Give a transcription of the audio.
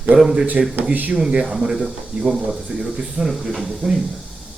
여러분들 제일 보기 쉬운 게 아무래도 이건 것 같아서 이렇게 수선을 그려준 것 뿐입니다.